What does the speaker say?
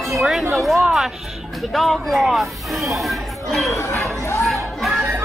We're in the wash, the dog wash.